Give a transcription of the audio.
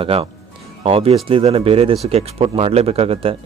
Obviously ಇದನ್ನು ಬೇರೆ ದೇಶಕ್ಕೆ ಎಕ್ಸ್ಪೋರ್ಟ್ ಮಾಡಲೇಬೇಕಾಗತ್ತೆ.